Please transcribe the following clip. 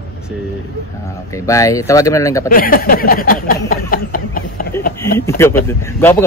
Si Ah, okay, bye. Tawagin mo na lang kapatid mo. Kapatid. Gwapo ka.